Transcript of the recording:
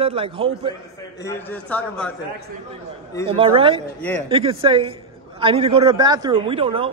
Like hope. He was just talking about that. Am I right? Yeah. It could say, I need to go to the bathroom. We don't know.